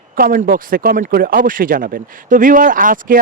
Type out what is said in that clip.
Comment বক্সে comment করে অবশ্যই জানাবেন। তো ভিউয়ার, আজকে